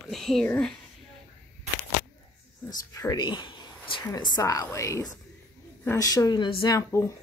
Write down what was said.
Here, it's pretty. Turn it sideways. And I'll show you an example.